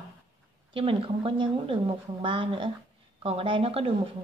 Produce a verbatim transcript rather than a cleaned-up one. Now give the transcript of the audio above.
chứ mình không có nhấn đường một phần ba nữa. Còn ở đây nó có đường một phần.